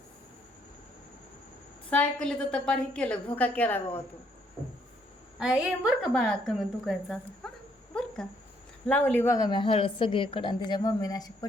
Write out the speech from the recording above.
सायकलीचं तर पार हे केलं, भोका केला बाबा तू. ये बरं का बाळा, कमी दुखायचं आता. हां बरं का. लावली बघा मी हळद सगळीकडं आणि त्याच्या मम्मीने अशी.